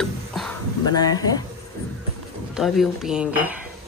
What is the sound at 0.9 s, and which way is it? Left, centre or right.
Speech, centre.